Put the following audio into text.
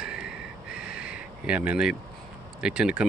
Yeah, man, they tend to come